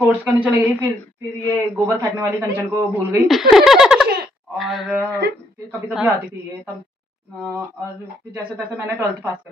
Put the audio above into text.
Course करने चले गई, फिर ये गोबर फेंकने वाली कंचन को भूल गई। और फिर कभी कभी आती थी ये तब, और फिर जैसे तैसे मैंने 12th पास कर।